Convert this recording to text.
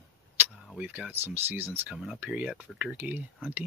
We've got some seasons coming up here yet for turkey hunting.